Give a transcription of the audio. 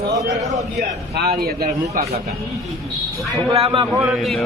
સારી અત્યારે મુકા કાકા છોકરામાં કોણ હતું?